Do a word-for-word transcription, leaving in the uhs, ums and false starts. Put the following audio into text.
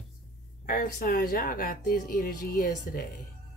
Earth signs, y'all got this energy yesterday.